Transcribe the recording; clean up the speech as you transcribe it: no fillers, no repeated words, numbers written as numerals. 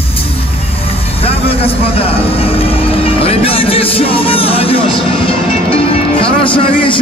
Дамы и господа, ребята, девчонки, молодежь, хорошего вечера.